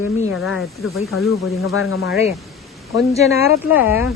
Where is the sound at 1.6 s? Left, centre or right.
Left.